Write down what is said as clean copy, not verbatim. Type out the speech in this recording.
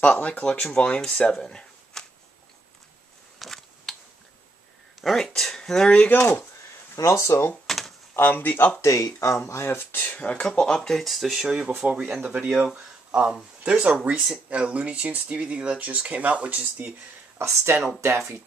Spotlight Collection Volume 7. Alright, there you go. And also, the update, I have a couple updates to show you before we end the video. There's a recent Looney Tunes DVD that just came out, which is the Stannel Daffy